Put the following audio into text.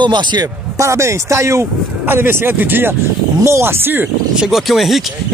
Ô Moacir, parabéns, tá aí o aniversariante do dia, Moacir. Chegou aqui o Henrique.